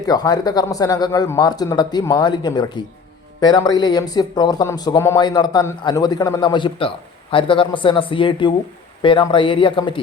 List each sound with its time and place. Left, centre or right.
0.0 s speech: centre